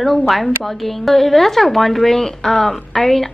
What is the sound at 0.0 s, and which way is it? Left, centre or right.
A woman's voice, centre.